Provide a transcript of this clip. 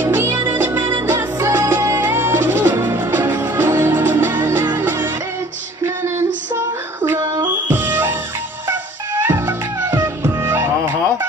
Uh-huh.